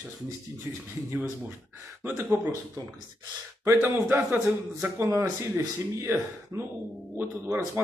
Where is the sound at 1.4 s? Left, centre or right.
Right.